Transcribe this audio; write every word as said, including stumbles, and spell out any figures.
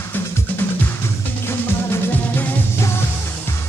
Come on and let it go.